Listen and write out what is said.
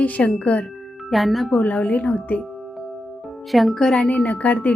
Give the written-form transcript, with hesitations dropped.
शंकर यांना बोलावले नव्हते. शंकराने नकार.